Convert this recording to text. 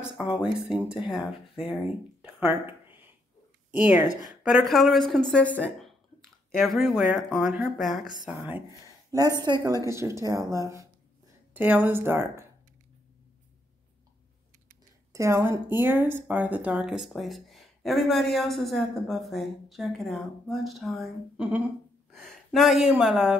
Always seem to have very dark ears, but her color is consistent everywhere on her back side. Let's take a look at your tail, love. Tail is dark. Tail and ears are the darkest place. Everybody else is at the buffet. Check it out. Lunchtime. Not you, my love.